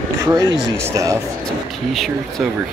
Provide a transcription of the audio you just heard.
Crazy stuff. Some t-shirts over